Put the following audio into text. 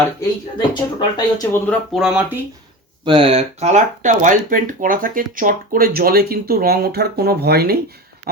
আর এই দেখছো টোটালটাই হচ্ছে বন্ধুরা পোড়ামাটি। কালারটা অয়েল পেন্ট করা থাকে, চট করে জলে কিন্তু রং ওঠার কোনো ভয় নেই।